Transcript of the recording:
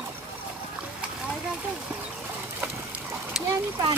यहाँ नि पानी।